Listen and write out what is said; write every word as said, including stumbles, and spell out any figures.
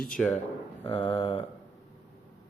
Widzicie, e,